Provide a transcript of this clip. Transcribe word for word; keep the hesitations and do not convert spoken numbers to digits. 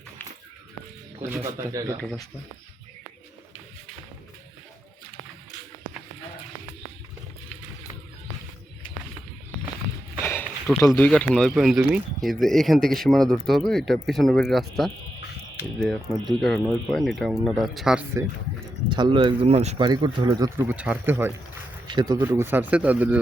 কচু পাতার জায়গা। রাস্তা। টোটাল দুই কাঠা নয় পয়েন্ট জমি। এই যে এখান থেকে সীমানা ধরতে হবে, এটা পিছনের বাড়ির রাস্তা। এই যে আপনার দুই কাঠা নয় পয়েন্ট, এটা ওনারা ছাড়ছে। ছাড়লেও একজন মানুষ বাড়ি করতে হলে যতটুকু ছাড়তে হয় সে ততটুকু ছাড়ছে তাদের।